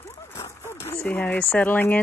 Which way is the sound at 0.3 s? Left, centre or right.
Left.